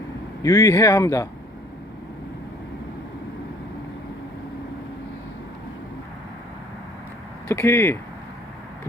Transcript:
유의해야 합니다. 특히